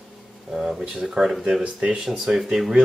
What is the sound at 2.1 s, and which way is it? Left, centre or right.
Speech, centre.